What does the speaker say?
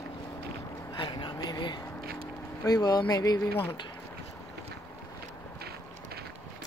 I don't know, maybe we will, maybe we won't.